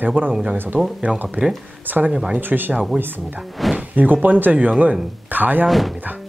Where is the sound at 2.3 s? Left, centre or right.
Right.